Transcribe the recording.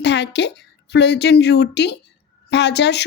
থাকে। ফ্রোজেন রুটি ভাজার।